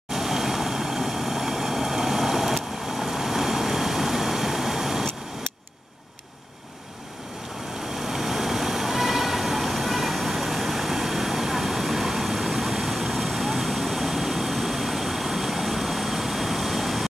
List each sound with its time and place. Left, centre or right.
0.1 s vehicle: centre
8.0 s vehicle: centre